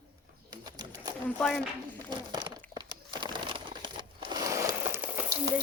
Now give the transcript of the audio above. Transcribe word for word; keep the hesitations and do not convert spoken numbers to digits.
পরে।